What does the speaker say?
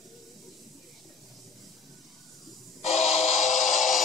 (no speech)